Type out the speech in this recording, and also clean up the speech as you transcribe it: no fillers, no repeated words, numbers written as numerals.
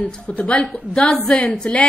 خدوا بالكم، doesn't لا.